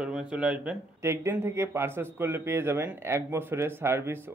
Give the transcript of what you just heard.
শোরুমে চলে আসবেন। টেকডেন থেকে পারচেস করলে পেয়ে যাবেন 1 বছরের সার্ভিস।